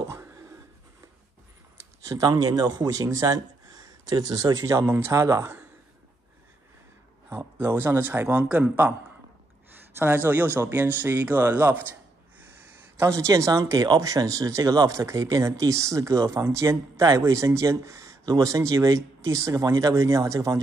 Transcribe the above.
是当年的户型山，这个子社区叫 Montara。好，楼上的采光更棒。上来之后，右手边是一个 loft。当时建商给 option 是这个 loft 可以变成第四个房间带卫生间。如果升级为第四个房间带卫生间的话，这个房。